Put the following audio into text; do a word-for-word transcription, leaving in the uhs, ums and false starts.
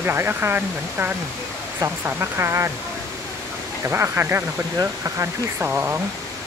หลายอาคารเหมือนกันสองสามอาคาร แต่ว่าอาคารแรกนะคนเยอะ อาคารที่สอง